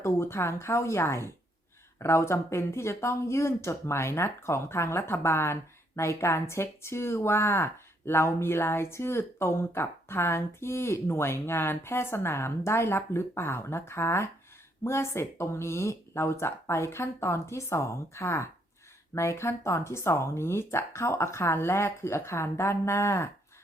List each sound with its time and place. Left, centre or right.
0.0 s speech: left